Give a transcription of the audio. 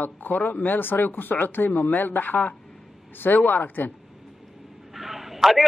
Koro meel saray ku socotay, ma meel dhaxaa? See u aragteen? Adiga.